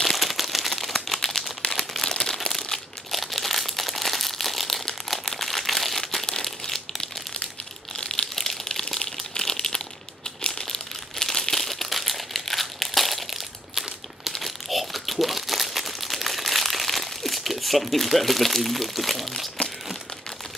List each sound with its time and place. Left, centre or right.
0.0 s crumpling: centre
1.6 s a sound: left
2.0 s crumpling: centre
3.1 s crumpling: centre
5.9 s crumpling: centre
7.9 s crumpling: left
8.4 s a sound: centre
9.4 s crumpling: centre
10.6 s crumpling: centre